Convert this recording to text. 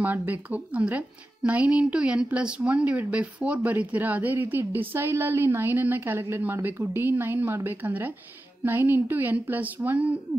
ಮಾಡಬೇಕು ಅಂದರೆ 9 into n plus 1 divide by 4 ಬರೀತೀರಾ. ಅದೇ ರೀತಿ ಡಿಸೈಲಲ್ಲಿ ನೈನನ್ನು ಕ್ಯಾಲ್ಕುಲೇಟ್ ಮಾಡಬೇಕು. D9 ಮಾಡಬೇಕಂದ್ರೆ 9 into n plus 1.